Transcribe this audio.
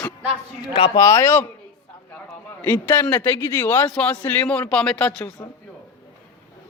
Nasıl yürü? Kapağı yok. İnternete gidiyorlar, sonra Süleyman Pamet açılsın.